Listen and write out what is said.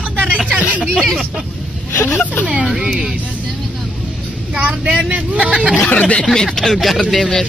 Diretsang English. Gardemet. Gardemet, gardemet.